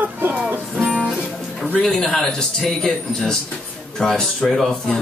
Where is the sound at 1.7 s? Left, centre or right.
Centre.